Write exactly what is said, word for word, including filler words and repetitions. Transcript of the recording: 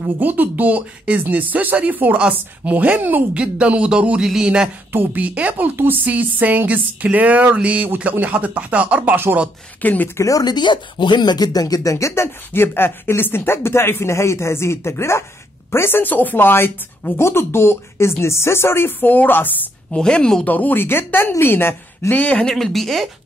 وجود الضوء is necessary for us، مهم جدا وضروري لينا، to be able to see things clearly. وتلاقوني حاطط تحتها أربع شرط. كلمة clearly ديت مهمة جدا جدا جدا. يبقى الاستنتاج بتاعي في نهاية هذه التجربة: presence of light، وجود الضوء، is necessary for us، مهم وضروري جدا لينا. ليه؟ هنعمل بيه إيه؟